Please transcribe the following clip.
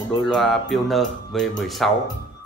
Đôi loa Pioneer V16.